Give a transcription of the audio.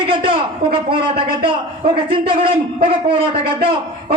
గడ్డ ఒక పోరాట గడ్డ, ఒక చింతగూడెం ఒక పోరాట గడ్డ.